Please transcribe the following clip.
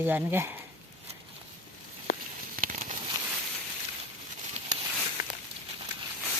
เดือนแก